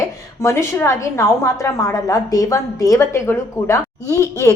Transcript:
ಮನುಷ್ಯರಾಗಿ ನಾವು ಮಾತ್ರ ಮಾಡಲ್ಲ, ದೇವತೆಗಳು ಕೂಡ ಈ.